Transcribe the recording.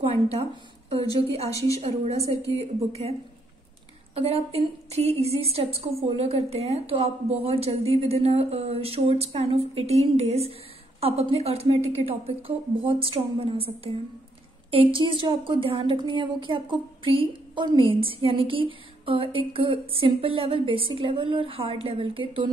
Quanta, जो कि आशीष Arora sir की बुक है। अगर आप इन 3 इजी स्टेप्स को फॉलो करते हैं तो आप बहुत जल्दी within a short span of 18 days आप अपने अर्थमेटिक के टॉपिक को बहुत स्ट्रॉन्ग बना सकते हैं। एक चीज़ जो आपको ध्यान रखनी है वो कि आपको प्री और मेंस, यानी कि एक simple level, basic level और हार्ड लेवल के दोनों।